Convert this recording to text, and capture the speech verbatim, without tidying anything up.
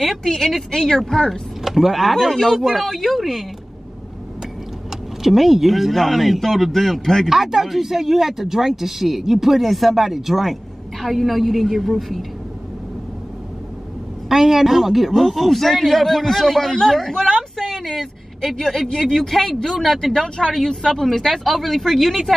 Empty and it's in your purse. Who But I don't know what. used it on you then? What you mean use it on me? I didn't throw the damn package away. I thought you said you had to drink the shit. You put in somebody's drink. How you know you didn't get roofied? I ain't had no gonna get roofied. Who, who said you gotta put in somebody's really, look, drink? What I'm saying is, if you if you, if you can't do nothing, don't try to use supplements. That's overly free. You need to.